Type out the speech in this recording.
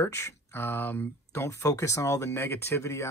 Don't focus on all the negativity.